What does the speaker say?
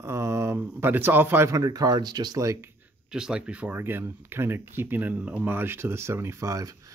But it's all 500 cards, just like before. Again, kind of keeping an homage to the 75.